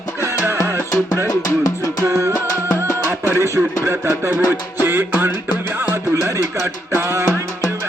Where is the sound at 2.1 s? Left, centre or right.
Right.